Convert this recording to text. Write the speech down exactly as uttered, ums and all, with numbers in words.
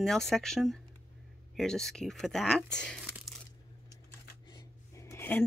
Nail section. Here's a S K U for that. And